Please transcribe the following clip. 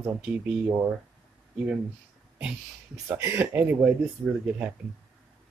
On TV or even. Sorry. Anyway, this really did happen.